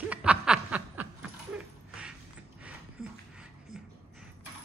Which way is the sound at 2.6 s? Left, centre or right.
Centre.